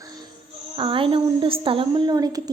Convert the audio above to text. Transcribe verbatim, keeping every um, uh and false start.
ఆయన ఉండు స్థలములోనికి.